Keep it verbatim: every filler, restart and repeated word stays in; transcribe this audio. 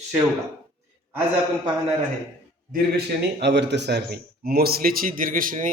शेवगाव. आज आपण पाहणार आहे दीर्घश्रेणी आवर्त सारणी, मोसलेची दीर्घश्रेणी.